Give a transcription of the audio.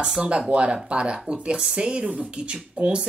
Passando agora para o terceiro do kit Concept.